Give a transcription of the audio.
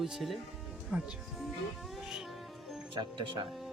দুই ছেলে। আচ্ছা। চারটে ষাঁড়।